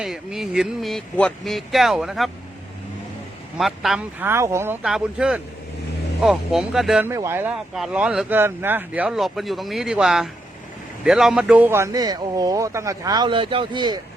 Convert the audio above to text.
มีหินมีกรวดมีแก้วนะครับ มาตำเท้าของหลวงตาบุญชื่น โอ้ผมก็เดินไม่ไหวแล้ว อากาศร้อนเหลือเกินนะ เดี๋ยวหลบกันอยู่ตรงนี้ดีกว่า เดี๋ยวเรามาดูก่อนนี่ โอ้โห ตั้งแต่เช้าเลยเจ้าที่